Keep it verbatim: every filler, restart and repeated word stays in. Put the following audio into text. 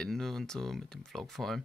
Ende und so, mit dem Vlog vor allem.